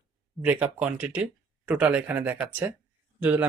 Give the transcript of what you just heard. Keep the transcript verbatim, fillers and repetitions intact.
Breakup quantity total এখানে দেখাচ্ছে। যদি।